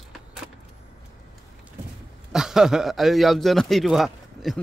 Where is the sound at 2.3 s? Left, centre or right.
Centre.